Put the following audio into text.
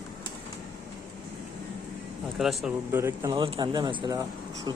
Arkadaşlar, bu börekten alırken de mesela şurada.